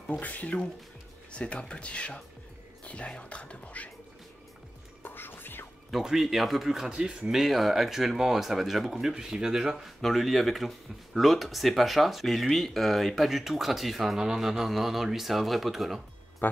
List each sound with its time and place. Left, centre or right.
0.2 s speech: left
5.0 s music: left
5.9 s speech: centre
6.9 s speech: centre
10.0 s speech: centre